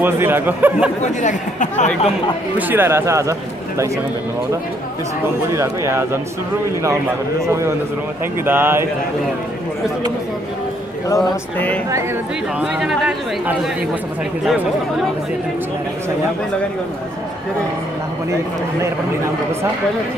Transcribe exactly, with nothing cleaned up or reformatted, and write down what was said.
बोलिदिरहेको एकदम खुसी लागिरहेको छ आज दाइसँग भेट्नु पाउँदा। त्यसमा बोलिरहेको यहाँ झन् सुरुमै लिन आउनु भएको रहेछ सबैभन्दा सुरुमा। Thank you Dai. हेलो नमस्ते। आज एक वर्ष पछाडि फेरि लाखो पनि हामीलाई एयरपोर्टमा लिन आउनुभएको छ।